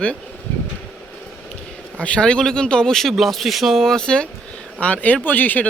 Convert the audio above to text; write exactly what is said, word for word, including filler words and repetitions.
আর শাড়িগুলো কিন্তু অবশ্যই ব্লাউজ পিস সহ আছে। আর এরপর যে সেটা।